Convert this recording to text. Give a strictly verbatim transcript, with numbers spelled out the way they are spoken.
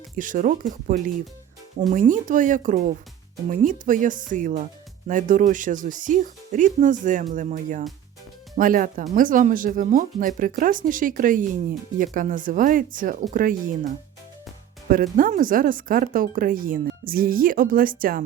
І широких полів. У мені твоя кров, у мені твоя сила, найдорожча з усіх рідна земле моя. Малята, ми з вами живемо в найпрекраснішій країні, яка називається Україна. Перед нами зараз карта України з її областями.